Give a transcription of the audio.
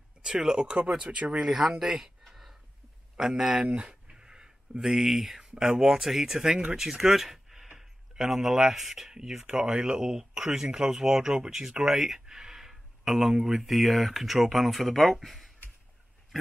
Two little cupboards which are really handy, and then the water heater thing, which is good. And on the left you've got a little cruising clothes wardrobe, which is great, along with the control panel for the boat.